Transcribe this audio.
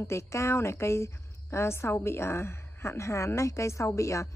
Tế cao này, cây sau bị hạn hán này, cây sau bị.